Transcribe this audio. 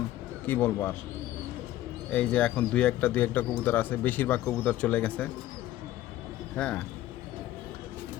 কি বলবো আর। এই যে এখন দুই একটা কবুতর আছে, বেশিরভাগ কবুতর চলে গেছে। হ্যাঁ।